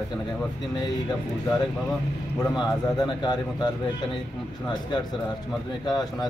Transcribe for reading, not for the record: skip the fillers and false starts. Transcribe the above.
King ءَ۔ وقتی مئے اے گپ گوشدارگ مہ باں، گڑا ما آزادانہ کار ءِ مطالبہ کنیں، شناختی کارڈ سرا ہرچ مردمے کا شناختی۔